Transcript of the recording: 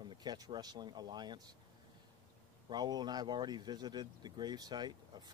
From the Catch Wrestling Alliance. Raul and I have already visited the gravesite of